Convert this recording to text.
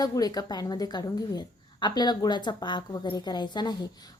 गुळ एका पॅनमध्ये काढून घेऊयात. आपल्याला गुळाचा पाक वगैरे करायचा नाही.